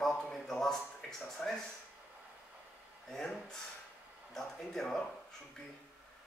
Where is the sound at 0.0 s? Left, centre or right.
Centre.